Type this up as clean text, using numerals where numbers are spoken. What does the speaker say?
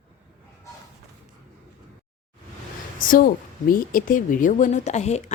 So मी येथे video बनवत आहे.